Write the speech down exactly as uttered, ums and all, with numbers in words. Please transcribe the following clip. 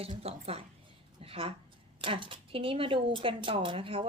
ทั้งสองฝ่าย นะคะอ่ะทีนี้มาดูกันต่อนะคะว่า